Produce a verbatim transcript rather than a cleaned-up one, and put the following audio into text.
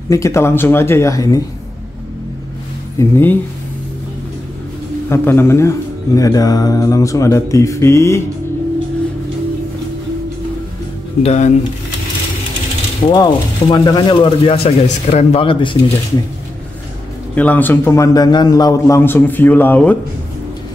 Ini kita langsung aja ya ini. Ini apa namanya? Ini ada langsung ada T V dan wow, pemandangannya luar biasa guys, keren banget di sini guys nih. Ini langsung pemandangan laut, langsung view laut.